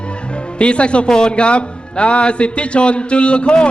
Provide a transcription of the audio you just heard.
ที่แซกโซโฟนครับนายสิทธิชนจุลโค